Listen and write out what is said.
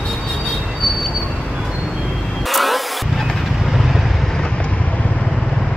(no speech)